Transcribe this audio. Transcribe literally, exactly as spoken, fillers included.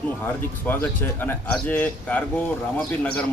નું હાર્દિક સ્વાગત છે અને આજે કાર્ગો રામાપીર નગરમાં.